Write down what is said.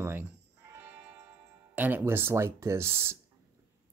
And it was like this.